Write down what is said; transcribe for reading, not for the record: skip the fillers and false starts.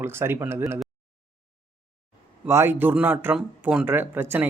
உங்களுக்கு சரி பண்ணுது. வாய் துர்நாற்றம் போன்ற பிரச்சனை.